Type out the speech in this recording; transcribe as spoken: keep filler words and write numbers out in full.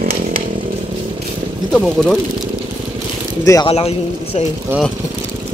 Dito mo ko doon? Hindi, akala ko yung isa eh. Ah.